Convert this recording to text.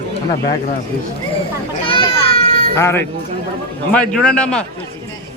అన్న బ్యాక్ రా please. Right అమ్మా, ఇది చూడండి అమ్మా.